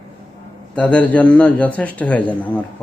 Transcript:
তাদের জন্য যথেষ্ট হয়ে যান আমার।